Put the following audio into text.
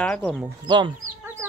Água, amor. Vamos.